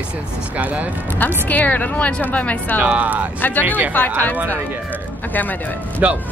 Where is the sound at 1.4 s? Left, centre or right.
Left.